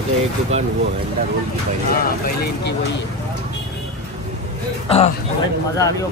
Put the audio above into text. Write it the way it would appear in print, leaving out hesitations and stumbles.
तो एक दुकान वो है अंडा रोल की पहले। हाँ, पहले इनकी वही है। भाई मज़ा आ गया।